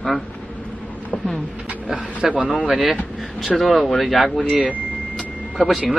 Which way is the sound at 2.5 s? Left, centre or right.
Centre.